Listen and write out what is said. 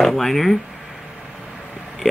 liner.